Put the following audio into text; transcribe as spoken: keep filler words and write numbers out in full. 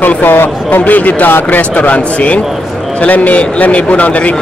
For completely dark restaurant scene. So let me let me put on the.